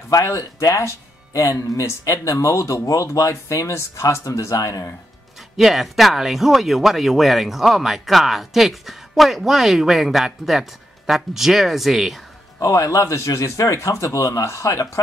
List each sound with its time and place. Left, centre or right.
0.1 s speech: left
2.3 s speech: left
5.6 s speech: centre
12.5 s speech: left